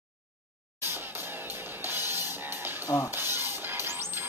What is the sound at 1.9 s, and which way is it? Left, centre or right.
Music, right.